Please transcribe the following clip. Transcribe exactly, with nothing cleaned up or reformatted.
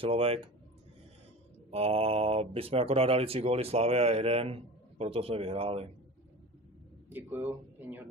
Přesilovek. A my jsme akorát dali tři góly, Slavia jeden, proto jsme vyhráli. Děkuju. Není.